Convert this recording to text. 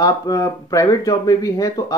आप private job में भी हैं तो।